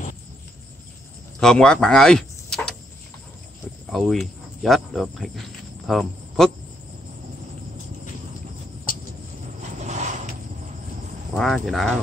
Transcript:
Thơm quá các bạn ơi. Ôi chết được thiệt. Thơm phức. Quá trời đã luôn.